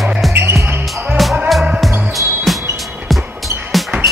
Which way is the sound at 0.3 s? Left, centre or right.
Right.